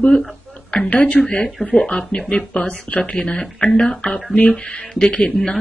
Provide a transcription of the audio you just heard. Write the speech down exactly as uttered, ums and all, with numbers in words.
अंडा जो है वो आपने अपने पास रख लेना है। अंडा आपने देखे ना।